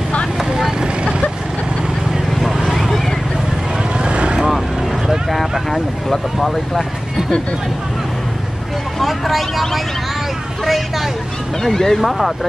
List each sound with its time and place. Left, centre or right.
0.6 s vehicle: centre
2.3 s clip-clop: centre
4.0 s vehicle: right
5.3 s vehicle: centre
5.7 s speech: centre
9.0 s speech: centre
11.6 s speech: centre
12.0 s speech: centre